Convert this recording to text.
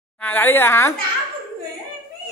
À, đã đi rồi hả?